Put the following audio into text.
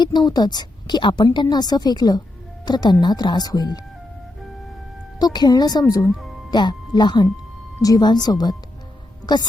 नव्हतंच की आपण त्यांना असं फेकलं तर त्यांना त्रास होईल. तो खेळणं समजून त्या लहान जीवांसोबत कसा.